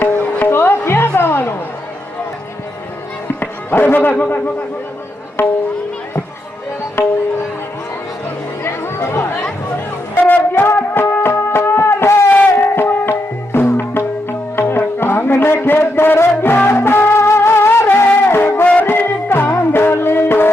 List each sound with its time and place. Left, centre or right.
0.0 s music: left
3.4 s speech: left
8.6 s chatter: left
10.2 s music: left
18.6 s music: left
18.9 s music: left